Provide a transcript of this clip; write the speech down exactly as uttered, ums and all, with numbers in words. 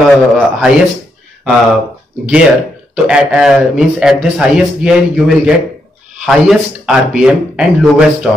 highest gear, तो means at this highest gear you will get highest R P M and lowest torque.